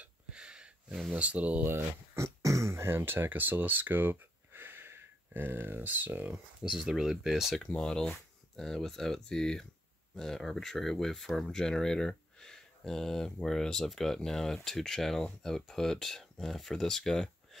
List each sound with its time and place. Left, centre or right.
0.3 s a sound: centre
1.1 s speech: right
1.6 s speech: right
2.1 s speech: right
6.6 s speech: centre
7.6 s speech: centre